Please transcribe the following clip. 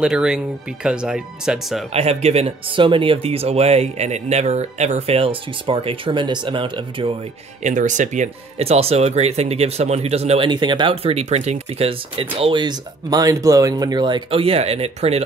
Littering because I said so. I have given so many of these away, and it never ever fails to spark a tremendous amount of joy in the recipient. It's also a great thing to give someone who doesn't know anything about 3D printing, because it's always mind-blowing when you're like, oh yeah, and it printed